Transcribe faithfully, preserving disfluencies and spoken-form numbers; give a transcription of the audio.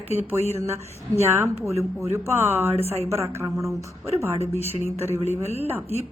പോയിരുന്ന ഞാൻ പോലും ഒരുപാട് സൈബർ ആക്രമണവും ഒരുപാട് ഭീഷണിയും തെറിവിളിയും എല്ലാം ഈ.